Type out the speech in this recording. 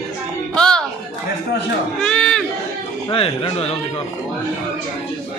ଓ। ବ୍ୟସ୍ତ ଅଛ? ଏଇ ରେଣ୍ଡୁଆ, ଜଲ୍ଦି କର।